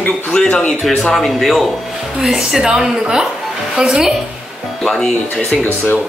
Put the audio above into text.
부회장이 될 사람인데요. 왜 진짜 나오는 거야? 방송에? 많이 잘생겼어요.